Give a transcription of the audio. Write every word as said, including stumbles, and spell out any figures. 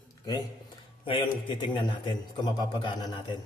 Okay? Ngayon, titingnan natin kung mapapagana natin.